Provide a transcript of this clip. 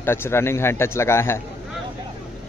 Touch running hand touch लगाए हैं।